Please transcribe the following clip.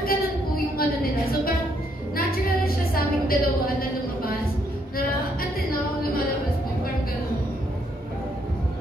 Ganun po yung ano nila. So parang natural siya sa aming dalawa na lumabas. Na until now, lumalabas po. Parang ganun.